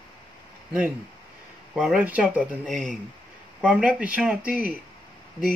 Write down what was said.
1. ความรับผิดชอบต่อตนเอง ความรับผิดชอบที่ ดี